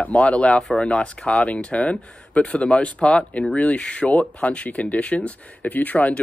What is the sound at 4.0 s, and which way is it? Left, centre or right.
Speech, left.